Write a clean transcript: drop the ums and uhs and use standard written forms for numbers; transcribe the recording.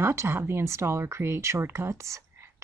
Not to have the installer create shortcuts.